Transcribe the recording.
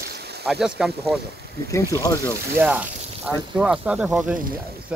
I just come to hustle. You came to hustle? Yeah. And so I started hustling in